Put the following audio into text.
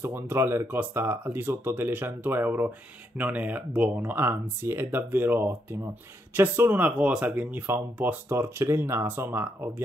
Controller costa al di sotto delle 100 euro non è buono, anzi è davvero ottimo. C'è solo una cosa che mi fa un po' storcere il naso, ma ovviamente